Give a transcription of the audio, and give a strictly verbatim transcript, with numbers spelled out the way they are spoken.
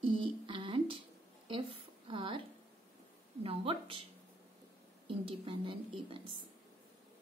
E and F are not independent events.